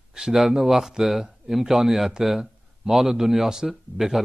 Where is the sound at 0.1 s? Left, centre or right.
Centre.